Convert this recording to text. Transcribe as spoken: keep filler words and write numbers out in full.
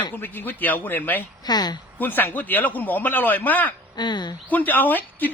คุณไปกินก๋วยเตี๋ยวคุณเห็นไหม ค่ะ คุณสั่งก๋วยเตี๋ยวแล้วคุณบอกมันอร่อยมาก อ่า คุณจะเอาให้กิน